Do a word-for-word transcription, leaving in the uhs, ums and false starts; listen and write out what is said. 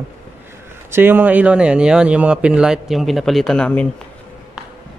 So yung mga ilaw na yan, yan, yung mga pin light yung pinapalitan namin.